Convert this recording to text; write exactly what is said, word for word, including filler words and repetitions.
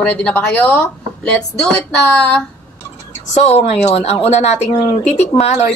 Ready na ba kayo? Let's do it na! So, ngayon, ang una nating titikman or